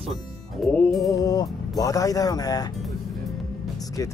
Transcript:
そうです。おお、話題だよね。そうですね。つけて。